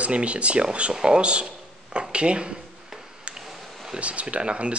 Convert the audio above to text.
Das nehme ich jetzt hier auch so raus. Okay. Alles jetzt mit einer Hand.